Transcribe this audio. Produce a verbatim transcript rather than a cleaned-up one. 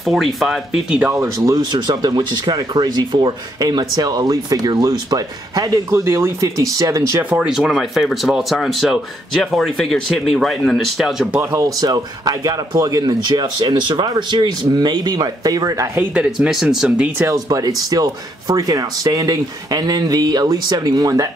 forty-five, fifty dollars loose or something, which is kind of crazy for a Mattel Elite figure loose, but had to include the Elite fifty-seven. Jeff Hardy's one of my favorites of all time, so Jeff Hardy figures hit me right in the nostalgia butthole, so I gotta plug in the Jeffs. And the Survivor Series may be my favorite. I hate that it's missing some details, but it's still freaking outstanding. And then the Elite seventy-one, that